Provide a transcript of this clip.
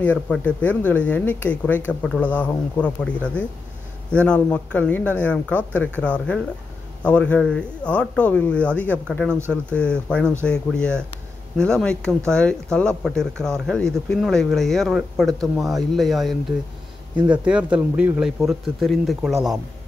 ஏற்பட்டு பேருந்துகளின் எண்ணிக்கை குறைக்கப்பட்டுள்ளதாகவும் கூறப்படுகிறது. இதனால் மக்கள் நீண்ட நேரம் காத்திருக்கிறார்கள். அவர்கள் ஆட்டோவில் அதிக கட்டணம் செலுத்தி பயணம் செய்யக்கூடிய நிலைமைக்கும் தள்ளப்பட்டிருக்கிறார்கள். இது பின்விளைவுகளை ஏற்படுத்துமா இல்லையா என்று இந்த தேர்தல் முடிவுகளை பொறுத்து தெரிந்து கொள்ளலாம்.